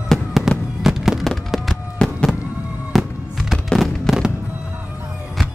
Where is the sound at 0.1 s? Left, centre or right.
Centre.